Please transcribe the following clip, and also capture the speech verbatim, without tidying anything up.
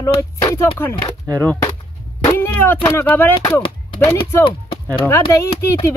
Loyttidi tokkana. Ero. Minnidi oottana gabaretto benitto. Ero. Gade iitti iitti.